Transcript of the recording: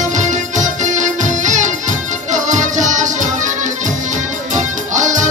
প্রতিদিন রোজা।